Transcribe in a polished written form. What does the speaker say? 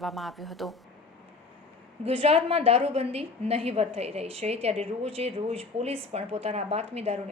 કરવામાં આવ્યું હતું. ગુજરાતમાં દારૂબંધી નહિવત થઈ રહી છે, ત્યારે રોજે રોજ પોલીસ પણ પોતાના બાતમીદારોને.